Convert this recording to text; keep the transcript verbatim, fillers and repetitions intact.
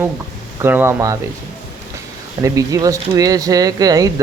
ગણવામાં આવે છે. અને બીજી વસ્તુ એ છે કે અહીં.